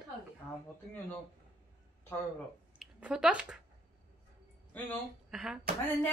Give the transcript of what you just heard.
Аа, будагны нөө 5 евро. Футболк. Энэ үү? Аха. Манай.